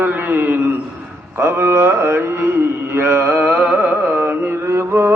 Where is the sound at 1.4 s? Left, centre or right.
Right; by 4.3 s centre.